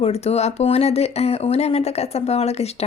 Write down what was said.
കൊടുത്തു. അപ്പോൾ ഓന് അങ്ങനത്തെ സംഭവങ്ങളൊക്കെ ഇഷ്ടമാണ്.